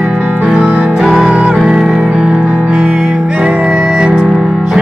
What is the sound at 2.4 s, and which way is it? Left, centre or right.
Music, right.